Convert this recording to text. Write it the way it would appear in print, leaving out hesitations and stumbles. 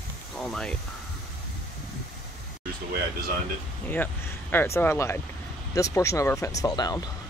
All night. Here's the way I designed it. Yeah. Alright, so I lied. This portion of our fence fell down.